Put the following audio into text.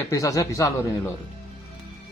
B saja bisa lur ini lur.